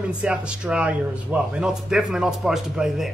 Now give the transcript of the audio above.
In South Australia as well. They're definitely not supposed to be there.